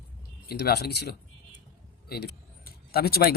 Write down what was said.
কিন্তু আসলে কি ছিল এই দুটো? তা হচ্ছে ভাই।